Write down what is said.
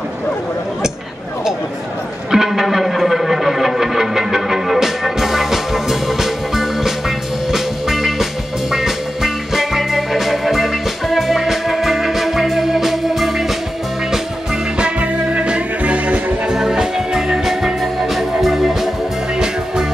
(no speech)